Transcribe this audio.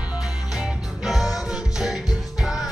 Brother Jacob's.